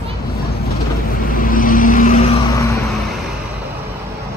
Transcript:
(no speech)